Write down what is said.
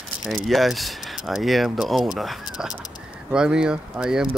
And yes, I am the owner. Right, Mia? I am the